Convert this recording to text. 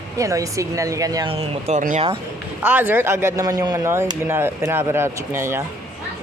Yan o, yung signal ni kanyang motor niya. Ah, sir, agad naman yung ano, pinapara-check na niya.